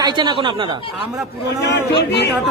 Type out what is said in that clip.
চাইছেন এখন আপনারা? আমরা পুরোনো।